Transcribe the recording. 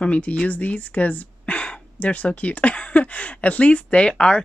For me to use these because they're so cute. At least they are.